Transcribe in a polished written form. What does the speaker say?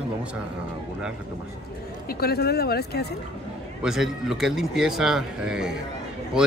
Vamos a volver a retomar. ¿Y cuáles son las labores que hacen? Pues lo que es limpieza, poda.